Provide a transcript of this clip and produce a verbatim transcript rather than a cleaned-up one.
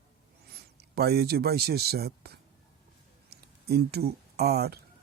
পাই হচ্ছে বাইশের সাত ইন্টু আর।